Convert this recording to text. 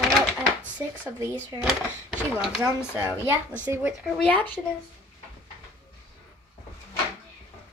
I got 6 of these for her. She loves them, so yeah, let's see what her reaction is.